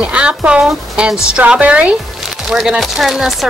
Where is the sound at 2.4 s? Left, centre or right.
Centre.